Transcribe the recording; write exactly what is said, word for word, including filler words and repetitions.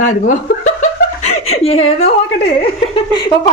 అదిగో ఏదో ఒకటి.